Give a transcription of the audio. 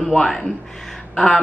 One.